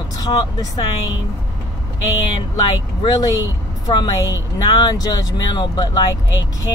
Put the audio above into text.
Talk the same, and like really from a non-judgmental but like a